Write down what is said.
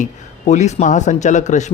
Police महासंचालक रश्मी.